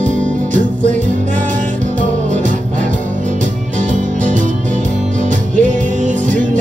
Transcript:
True friend I thought I found. Yes, true.